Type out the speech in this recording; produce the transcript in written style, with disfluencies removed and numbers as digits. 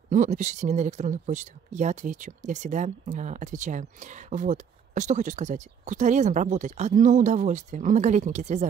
Ну, напишите мне на электронную почту, я отвечу. Я всегда отвечаю. Вот. Что хочу сказать. Кусторезом работать одно удовольствие. Многолетники срезаю.